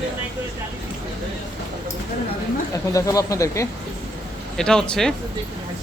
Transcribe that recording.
এখন দেখাবো আপনাদেরকে, এটা হচ্ছে।